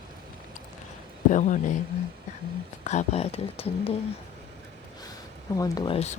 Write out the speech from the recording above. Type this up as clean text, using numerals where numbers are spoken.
병원에 가봐야 될 텐데 병원도 갈 수.